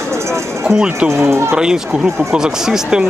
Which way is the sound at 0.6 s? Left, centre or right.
Centre.